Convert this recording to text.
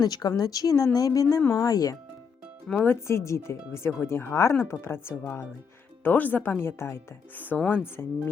Сонечка вночі на небі немає. Молодці діти, ви сьогодні гарно попрацювали. Тож запам'ятайте, сонце,